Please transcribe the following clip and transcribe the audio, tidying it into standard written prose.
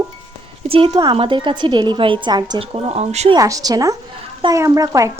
যেহেতু আমাদের কাছে ডেলিভারি চার্জের কোনো অংশই আসছে না, তাই আমরা কয়েকটা।